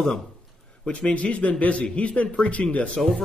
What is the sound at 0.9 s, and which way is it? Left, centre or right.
A man's voice, left.